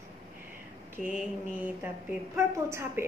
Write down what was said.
Okey, ini tapir, purple tapir.